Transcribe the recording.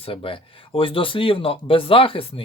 Себе. Ось дослівно беззахисний.